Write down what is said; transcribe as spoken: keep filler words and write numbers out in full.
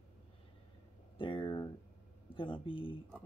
They're gonna be